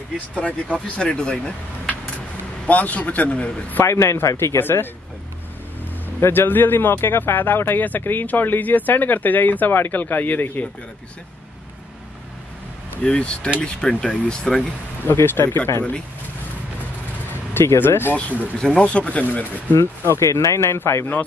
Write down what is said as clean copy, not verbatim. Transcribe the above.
इस तरह के काफी सारे डिजाइन है। 595 रुपए। 595, ठीक है सर। तो जल्दी जल्दी मौके का फायदा उठाइए, स्क्रीनशॉट लीजिए, सेंड करते जाइए इन सब आर्टिकल का। ये देखिए प्यारा पीस है, ये भी स्टाइलिश पेंट है इस तरह की। ओके, इस टाइप की पैंट वाली। ठीक है सर, बहुत सुंदर पीस है। 995 रुपए। ओके, 995, 9।